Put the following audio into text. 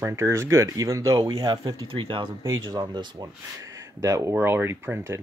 Printer is good, even though we have 53,000 pages on this one that were already printed.